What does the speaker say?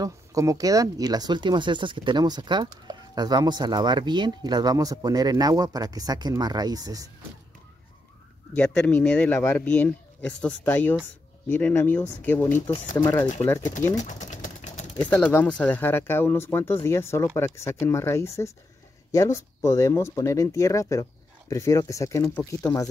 Cómo quedan. Y las últimas estas que tenemos acá, las vamos a lavar bien y las vamos a poner en agua para que saquen más raíces. Ya terminé de lavar bien estos tallos. Miren amigos, qué bonito sistema radicular que tiene. Estas las vamos a dejar acá unos cuantos días solo para que saquen más raíces. Ya los podemos poner en tierra, pero prefiero que saquen un poquito más de